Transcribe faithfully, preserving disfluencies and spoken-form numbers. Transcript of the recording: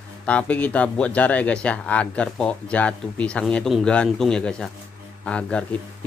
Tapi kita buat jarak ya guys ya, agar pok jatuh pisangnya itu gantung ya guys ya, agar